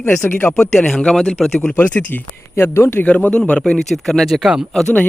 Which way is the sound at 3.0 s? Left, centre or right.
Left.